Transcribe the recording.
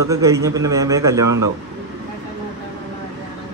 ഇതൊക്കെ കഴിഞ്ഞ പിന്നെ വേഗം വേഗം കല്യാണം ഉണ്ടാവും. പെട്ടെന്ന് പെട്ടെന്നുള്ള കല്യാണം.